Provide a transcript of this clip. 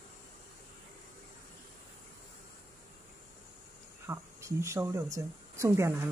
好，平收6针，重点来了。